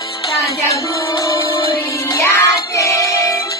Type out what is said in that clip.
Tanti auguri a te.